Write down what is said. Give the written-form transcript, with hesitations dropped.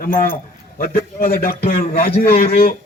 ನಮ್ಮ ಅಧ್ಯಕ್ಷರಾದ ಡಾಕ್ಟರ್ ರಾಜೀವ್ ಅವರು.